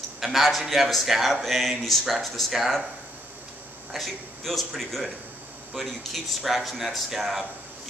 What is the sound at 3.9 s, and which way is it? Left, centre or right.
Speech, centre.